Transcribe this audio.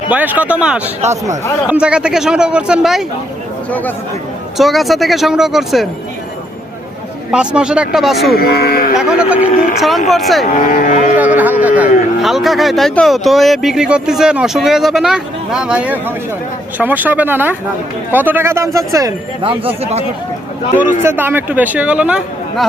বয়স কত মাস? 5 মাস। কোন জায়গা থেকে সংগ্রহ করছেন ভাই? চৌগাছা থেকে। চৌগাছা থেকে সংগ্রহ করছেন। 5 মাসের একটা বাছুর। এখনো তো কি দুধ ছাড়ান পড়ছে? এখন হালকা খায়। হালকা খায়, তাই তো? তো এ বিক্রি করতেছেন, অসুখ হয়ে যাবে না? না ভাই, এর সমস্যা হয় না। সমস্যা হবে না? না, কত টাকা দাম চাচ্ছেন? দাম যাচ্ছে 62। গরুর চেয়ে দাম একটু বেশি হয়ে গেল না? না।